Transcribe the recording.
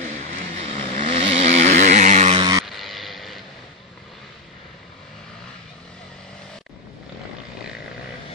(no speech)